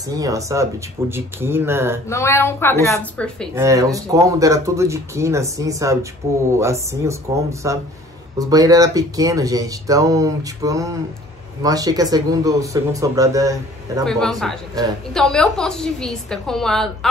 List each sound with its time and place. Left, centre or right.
0.0 s speech: centre
2.0 s a woman's voice: centre
3.5 s speech: centre
14.0 s a woman's voice: centre